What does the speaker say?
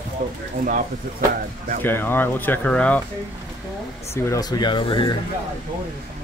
On the opposite side. Okay, all right, we'll check her out. See what else we got over here.